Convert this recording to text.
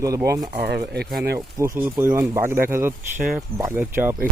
সুন্দরবন। আর এখানে প্রচুর পরিমাণ বাঘ দেখা যাচ্ছে, বাঘের চাপ।